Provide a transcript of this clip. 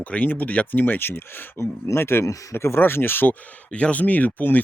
Україні буде як в Німеччині. Знаєте, таке враження, що я розумію повний.